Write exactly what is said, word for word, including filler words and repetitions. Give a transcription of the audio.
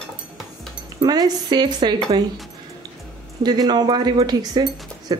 ମାନେ safe side ପାଇଁ, ଯଦି ନ ବାହାରିବ ଠିକ୍ସେ।